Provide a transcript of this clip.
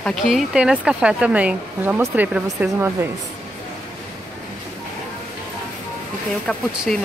Aqui tem Nescafé também, eu já mostrei pra vocês uma vez. E tem o cappuccino.